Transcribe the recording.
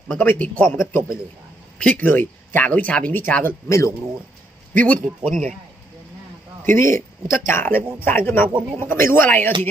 มันก็ไม่ติดข้องมันก็จบไปเลยพลิกเลยจากอวิชชาเป็นวิชาก็ไม่หลงรู้ วิวุฒหลุดพ้นไง ทีนี้อุทธัจจะอะไรพวกสร้างขึ้นมาความรู้มันก็ไม่รู้อะไรแล้วทีนี้